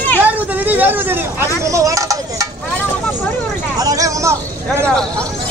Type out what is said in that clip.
வேர்வை தெளிடி, வேர்வை தெளி. அது ரொம்ப வாட்டர். அடே மாமா.